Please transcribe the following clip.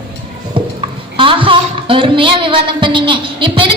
ஆஹா, அருமையா விவாதம் பண்ணீங்க. இப்ப.